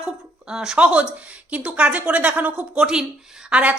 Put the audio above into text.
খুব সহজ, কিন্তু কাজে করে দেখানো খুব কঠিন। আর এত